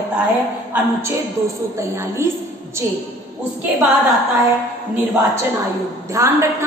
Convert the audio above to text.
है अनुच्छेद 243 जे। उसके बाद आता है निर्वाचन आयोग। ध्यान रखना।